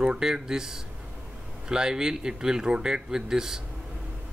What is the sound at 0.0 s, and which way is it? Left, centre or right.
Speech, centre.